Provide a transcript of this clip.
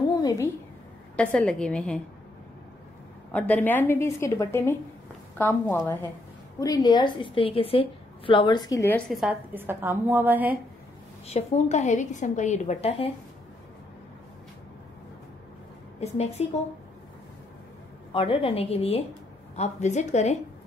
में भी टसल लगे हुए हैं और दरमियान में भी इसके दुपट्टे में काम हुआ हुआ है। पूरी लेयर्स इस तरीके से फ्लावर्स की लेयर्स के साथ इसका काम हुआ हुआ है। शिफॉन का हैवी किस्म का ये दुपट्टा है। इस मैक्सी को ऑर्डर करने के लिए आप विजिट करें।